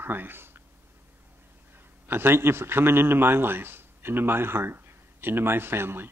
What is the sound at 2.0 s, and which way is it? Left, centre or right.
A man's voice, right.